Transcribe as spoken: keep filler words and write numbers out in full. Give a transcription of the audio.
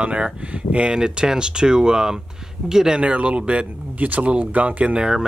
There, and it tends to um, get in there a little bit, gets a little gunk in there.